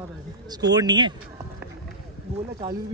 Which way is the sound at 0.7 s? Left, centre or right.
Centre.